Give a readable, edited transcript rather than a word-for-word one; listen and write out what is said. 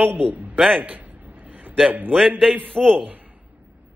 Global bank that when they fall,